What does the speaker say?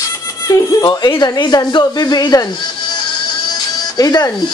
Oh, Aidan, Aidan, go, baby, Aidan. Aidan.